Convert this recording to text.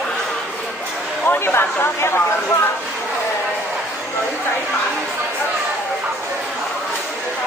Oh, ini bantalnya pakai bunga.